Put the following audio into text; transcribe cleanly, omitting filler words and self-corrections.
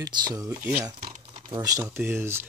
So yeah, first up is